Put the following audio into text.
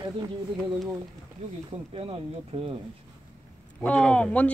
빼든지 이렇게 해가지고 여기 이건 빼놔 옆에. 먼지 나오잖아요. 먼지.